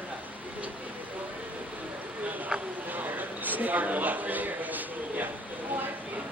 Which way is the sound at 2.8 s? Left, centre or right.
Right.